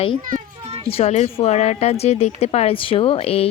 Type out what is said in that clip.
জলের ফোয়ারাটা যে দেখতে পারছো, এই।